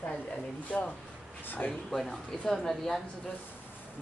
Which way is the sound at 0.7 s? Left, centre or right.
Centre.